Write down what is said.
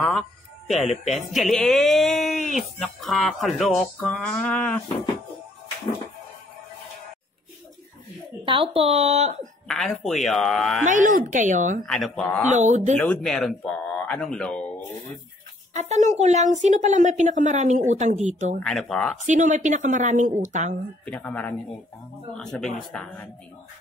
Philippines Jelly Ace! Nakakaloka! Tao po. Ano po yun? May load kayo? Ano po? Load. Load meron po. Anong load? At tanong ko lang, sino pala may pinakamaraming utang dito? Ano po? Sino may pinakamaraming utang? Pinakamaraming utang? Asa ba yung listahan? Ayun.